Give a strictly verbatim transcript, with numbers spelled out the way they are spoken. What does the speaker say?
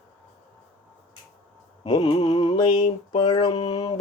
முன்னை பழம்.